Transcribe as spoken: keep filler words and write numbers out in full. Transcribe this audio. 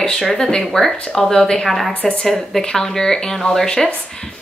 Sure that they worked, although they had access to the calendar and all their shifts.